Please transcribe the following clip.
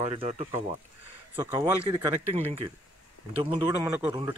Corridor to Kawal. So కవ్వాల్కి ఇది connecting link. ఇది ఇంతకుముందు కూడా మనకు రెండు.